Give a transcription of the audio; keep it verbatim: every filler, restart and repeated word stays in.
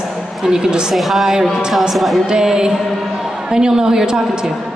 And you can just say hi, or you can tell us about your day, and you'll know who you're talking to.